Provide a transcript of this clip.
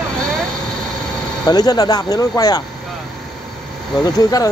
Phải lấy chân đạp đạp thế nó mới quay à? Rồi chui cắt rồi.